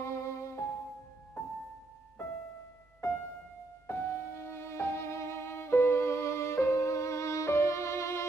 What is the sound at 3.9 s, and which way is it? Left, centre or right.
Music, left.